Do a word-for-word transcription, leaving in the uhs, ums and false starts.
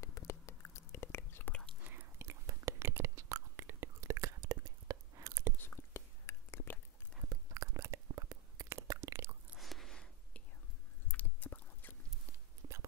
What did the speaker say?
Des petites voilà. Et en fait, les sont en train de de grève de merde. Les blagues, quoi. Et euh, apparemment c'est hyper.